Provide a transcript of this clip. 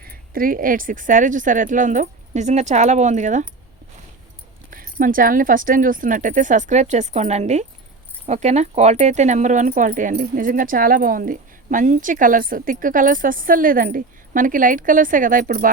386. శారీ చూసారు ఎట్లా ఉందో? నిజంగా చాలా బాగుంది కదా. మన ఛానల్ని ఫస్ట్ టైం చూస్తున్నట్టయితే సబ్స్క్రైబ్ చేసుకోండి అండి, ఓకేనా? క్వాలిటీ అయితే నెంబర్ 1 క్వాలిటీ అండి. నిజంగా చాలా బాగుంది. మంచి colours, thick colours అస్సలు లేదండి. మనకి లైట్ కలర్సే కదా ఇప్పుడు.